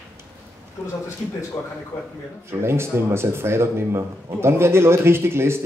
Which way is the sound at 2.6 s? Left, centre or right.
Right.